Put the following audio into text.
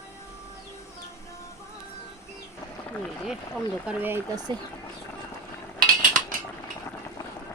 রে, অন্ধকার হয়ে আইতাছে।